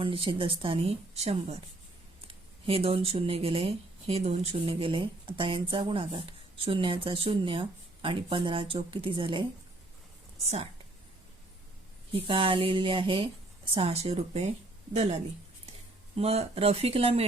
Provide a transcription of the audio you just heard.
छेदस्थानी 100. हे दोन शून्य गेले, हे दोन शून्य गेले. आता यांचा गुणाकार, शून्याचा शून्य आणि 15 चौक किती झाले? 60. ही काय आलेली आहे? 600 रुपये दलाली. मग रफिकला.